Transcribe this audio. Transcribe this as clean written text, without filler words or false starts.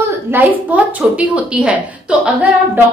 life बहुत छोटी होती है, तो अगर आप